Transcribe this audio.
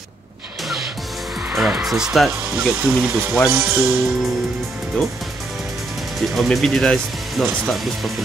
Alright, so start, you get 2 mini boosts. 1, 2, no? Or maybe did I not start boost properly?